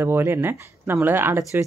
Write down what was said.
അതുപോലെ തന്നെ നമ്മൾ അടച്ചു.